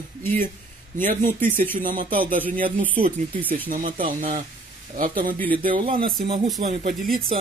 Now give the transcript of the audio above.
И не одну тысячу намотал, даже не одну сотню тысяч намотал на автомобиле Daewoo Lanos. И могу с вами поделиться.